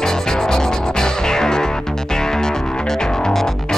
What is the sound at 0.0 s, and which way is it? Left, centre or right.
Music, centre.